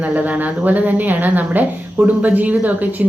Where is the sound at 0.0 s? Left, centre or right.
Right.